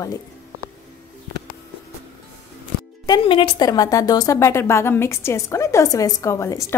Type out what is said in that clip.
10 minutes తర్వాత dosa batter బాగా mix చేసుకుని దోశ వేసుకోవాలి. స్టవ్